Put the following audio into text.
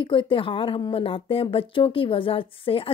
कोई त्यौहार हम मनाते हैं बच्चों की वजह से।